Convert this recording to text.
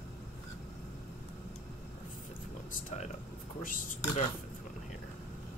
Our fifth one's tied up, of course. Let's get our fifth one here.